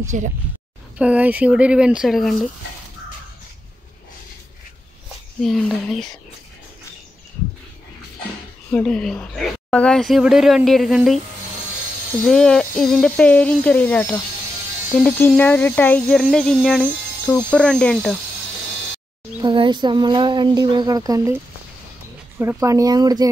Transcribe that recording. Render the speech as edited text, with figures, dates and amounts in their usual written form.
തരാം. അപ്പോൾ ഗൈസ്, ഇവിടെ ഒരു ബെൻസ് എടുക്കുന്നുണ്ട്. ഗൈസ്, ഇവിടെ ഒരു, അപ്പോൾ ഗൈസ്, ഇവിടെ ഒരു വണ്ടി എടുക്കുന്നുണ്ട്. ഇതിന്റെ പേര് എനിക്കറിയില്ല കേട്ടോ. ഇതിന്റെ ചിഹ്നം ഒരു ടൈഗറിന്റെ ചിഹ്നമാണ്. സൂപ്പർ വണ്ടിയാണ് കേട്ടോ. അപ്പോൾ ഗൈസ്, നമ്മളെ വണ്ടി ഇവിടെ കിടക്കുന്നുണ്ട്. ഇവിടെ പണിയാൻ കൊടുത്ത്.